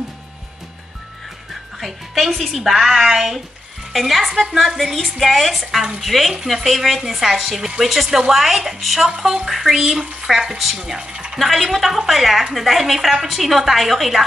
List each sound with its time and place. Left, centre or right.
1.8 s a woman's voice: centre
11.3 s a woman's voice: centre